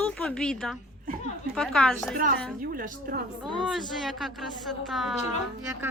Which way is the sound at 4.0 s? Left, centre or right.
Centre.